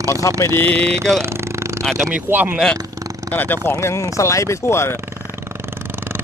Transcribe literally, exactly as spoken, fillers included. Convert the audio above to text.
บังคับไม่ดีก็ อาจจะมีคว่ำนะขนาดเจ้าของยังสไลด์ไปทั่วเลย